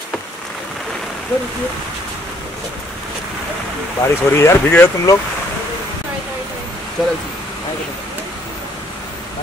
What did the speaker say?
बारिश हो रही है यार, भीग रहे हो तुम लोग। चल।